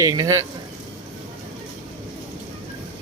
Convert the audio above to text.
องนะฮะ